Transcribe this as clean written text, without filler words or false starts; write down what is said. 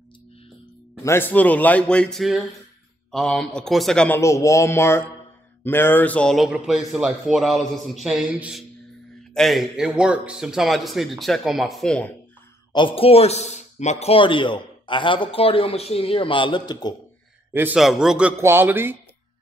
Nice little lightweights here. Of course, I got my little Walmart mirrors all over the place. They're like $4 and some change. Hey, it works. Sometimes I just need to check on my form. Of course, my cardio. I have a cardio machine here, my elliptical. It's a real good quality.